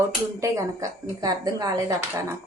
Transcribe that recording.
డౌట్లు ఉంటే కనుక మీకు అర్థం కాలేదు అక్క నాకు.